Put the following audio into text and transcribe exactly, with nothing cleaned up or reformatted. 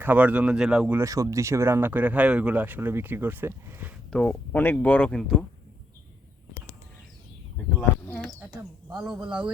খাবার জন্য যে লাউগুলো সবজি হিসেবে রান্না করে খায় ওইগুলো আসলে বিক্রি করছে। তো অনেক বড় কিন্তু। একটা ভালো লাউ।